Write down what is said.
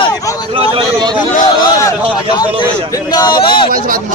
जिंदाबाद।